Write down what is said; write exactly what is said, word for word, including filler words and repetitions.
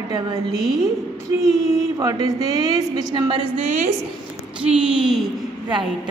Double E three. What is this? Which number is this? Three. Write.